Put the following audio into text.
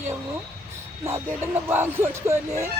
నా బిడ్డను బాగా కొట్టుకొని.